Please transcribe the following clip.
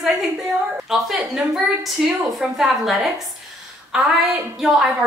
I think they are. Outfit number 2 from Fabletics. Y'all, I've